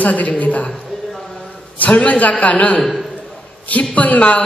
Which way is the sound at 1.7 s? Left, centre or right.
Left.